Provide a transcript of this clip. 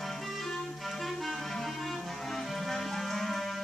(no speech)